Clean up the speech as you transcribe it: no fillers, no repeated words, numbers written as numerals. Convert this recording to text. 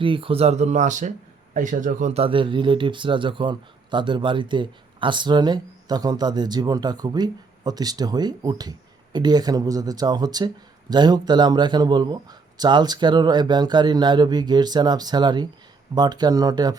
খোঁজার জন্য আসে। আইসা যখন তাদের রিলেটিভসরা যখন তাদের বাড়িতে আশ্রয় নেয়, তখন তাদের জীবনটা খুবই অতিষ্ঠ হয়ে ওঠে। এটি এখানে বোঝাতে চাওয়া হচ্ছে। যাই হোক, তাহলে আমরা এখানে বলবো, Charles Keroro, a banker in Nairobi, gets enough salary but can not.